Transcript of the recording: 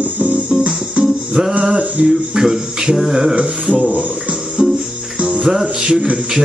That you could care for, that you could care.